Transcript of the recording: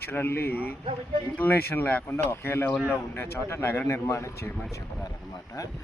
Naturally inclination లేకుండా ఒకే లెవెల్లో ఉండే చోట నగర నిర్మాణం చేయమని చెప్తారనమాట.